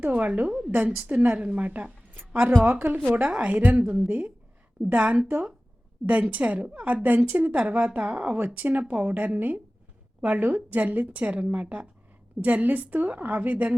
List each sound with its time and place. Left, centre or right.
0.0 s a woman's voice: right
3.2 s a woman's voice: right
8.5 s a woman's voice: right